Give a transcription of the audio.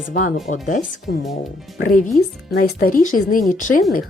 Звану одеську мову. Привіз найстаріший з нині чинних.